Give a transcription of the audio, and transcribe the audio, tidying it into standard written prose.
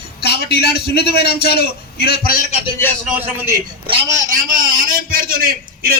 కాబట్టి ఇలాంటి సున్నితమైన అంశాలు ఈరోజు ప్రజలకు అర్థం చేయాల్సిన అవసరం ఉంది. రామ ఆలయం పేరుతోని ఈరోజు.